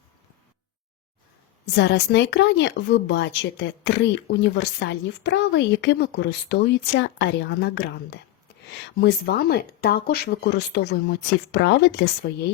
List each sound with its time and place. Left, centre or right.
1.6 s speech: left